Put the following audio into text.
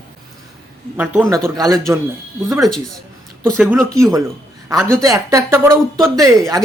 মানে তোর না, তোর গালের জন্য, বুঝতে পেরেছিস তো? সেগুলো কি হলো? আগে তো একটা একটা করে উত্তর দে আগে।